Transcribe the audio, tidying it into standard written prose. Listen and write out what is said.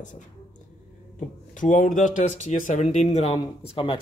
Sir. तो throughout the test ये 17 ग्राम इसका मैक्स।